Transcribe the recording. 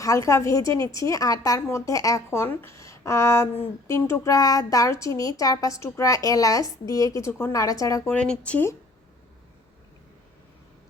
হালকা ভেজে নিচ্ছি। আর তার মধ্যে এখন 3 টুকরা দারুচিনি, 4-5 টুকরা এলাচ দিয়ে কিছুক্ষণ নাড়াচাড়া করে নিচ্ছি।